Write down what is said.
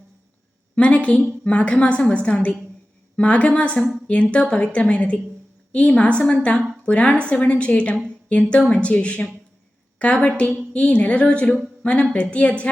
మనకి మాఘమాసం వస్తోంది. మాఘమాసం ఎంతో పవిత్రమైనది. ఈ మాసమంతా పురాణ శ్రవణం చేయటం ఎంతో మంచి విషయం. కాబట్టి ఈ నెల రోజులు మనం ప్రతి అధ్యాయం.